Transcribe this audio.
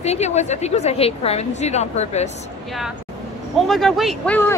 I think it was a hate crime. I think she did it on purpose. Yeah. Oh my god, wait.